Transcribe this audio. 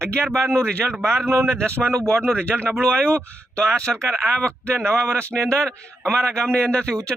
11-12નું result, 12નું ને 10માનું બોર્ડનું result નબળું આવ્યું, તો આ સરકાર આ વખતે નવા વર્ષની અંદર અમારા ગામની અંદરથી ઉચ્ચ.